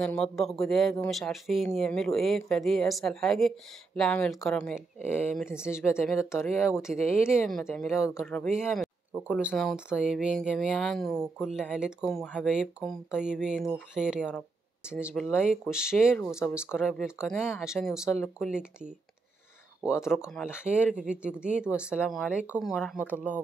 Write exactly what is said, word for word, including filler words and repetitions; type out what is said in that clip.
المطبخ جداد ومش عارفين يعملوا إيه، فدي أسهل حاجة لعمل الكراميل. إيه ما تنسيش بقى تعملي الطريقة وتدعيلي لما تعمليها وتجربيها. وكل سنة وأنتم طيبين جميعا، وكل عيلتكم وحبايبكم طيبين وبخير يا رب. ما تنسيش بال like وال share و subscribe للقناة عشان يوصلك كل جديد. واترككم على خير في فيديو جديد، والسلام عليكم ورحمة الله.